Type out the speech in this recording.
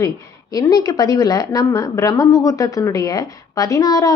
இன்னைக்கு பதிவில் நம்ம பிரம்ம முகூர்த்தத்தினுடைய 16.